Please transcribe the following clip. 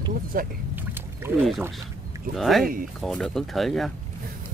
Mất dậy. Ui rồi. Đấy, còn được ức thấy nhá.